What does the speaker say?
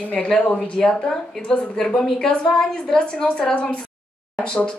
И ми е гледал видеята, идва зад гърба ми и казва: Ани, здрасти, много се радвам, защото